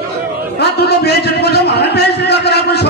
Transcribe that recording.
हाँ, तू तो बेइज्जत को जो हमारा बेइज्जत करा कोई।